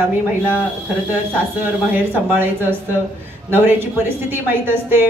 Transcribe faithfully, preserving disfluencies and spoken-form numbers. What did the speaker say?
आम्ही महिला खरं तर सासर माहेर सांभाळायचं असतं, नवऱ्याची परिस्थिती माहीत असते.